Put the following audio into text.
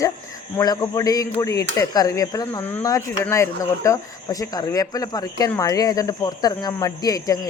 മുളക് പൊടിയും കൂടി ഇട്ട് കറിവേപ്പില നന്നായിട്ട് ഇടണമായിരുന്നു കേട്ടോ. പക്ഷേ കറിവേപ്പില പറിക്കാൻ മഴയായതുകൊണ്ട് പുറത്തിറങ്ങാൻ മടിയായിട്ട് അങ്ങ്.